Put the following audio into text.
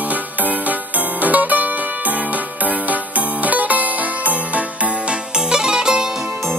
(no speech)